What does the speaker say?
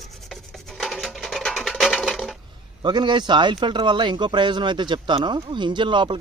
Okay guys, oil filter వల్ల ఇంకో ప్రయోజనం అయితే చెప్తాను. ఇంజిన్ లోపలికి